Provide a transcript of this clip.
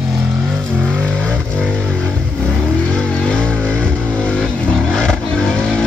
(no speech)